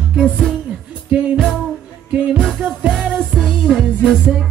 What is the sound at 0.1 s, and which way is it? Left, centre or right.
Music, centre.